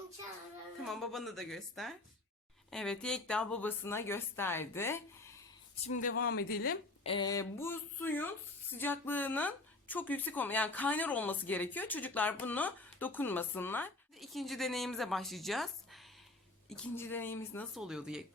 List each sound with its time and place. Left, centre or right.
0.9 s a woman's voice: centre
5.8 s speech: left
6.1 s speech: left
7.1 s a woman's voice: centre